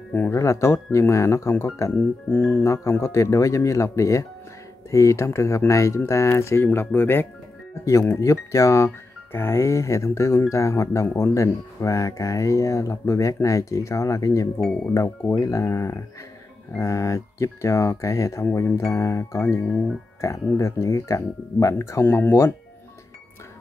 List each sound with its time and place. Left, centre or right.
0.3 s speech: left
2.0 s music: left
2.6 s speech: left
7.8 s speech: left
22.0 s music: left